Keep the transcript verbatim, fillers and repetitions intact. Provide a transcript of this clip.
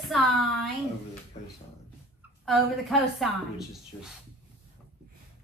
Sine Over the cosine, over the cosine. which is just.